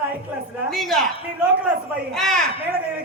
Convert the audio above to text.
High கிளாஸ்ல. நீங்க? நீ லோ கிளாஸ் பையன். ஆ. மேல கை.